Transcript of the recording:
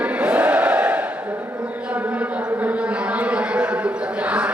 যদি কুমিল্লার ভূমিকা কুমিল্লা নামেই রাখার সুযোগ থাকে।